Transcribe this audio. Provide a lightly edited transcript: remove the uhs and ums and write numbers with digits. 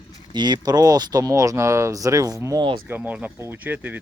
І просто можна взрыв мозга можна отримати від.